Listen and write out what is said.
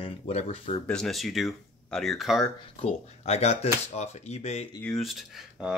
Whatever for business you do out of your car. Cool. I got this off of eBay used.